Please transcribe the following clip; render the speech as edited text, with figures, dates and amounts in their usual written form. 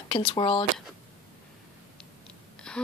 Shopkins World.